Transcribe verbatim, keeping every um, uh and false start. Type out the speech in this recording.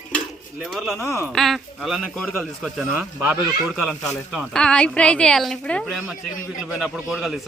లివర్లను ఆ. అలానే కోడికాలు తీసుకొచ్చాను. బాబాయ్కి కోడికాలు అంటే చాలా ఇష్టం అంట. ఆ, అవి ఫ్రై చేయాలని ఇప్పుడు. ఎప్పుడేమో చికెన్ పిక్కలు పోయినప్పుడు కోడికాలు.